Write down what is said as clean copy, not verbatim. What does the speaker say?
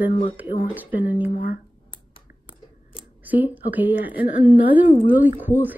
Then look, it won't spin anymore. See? Okay, yeah. And another really cool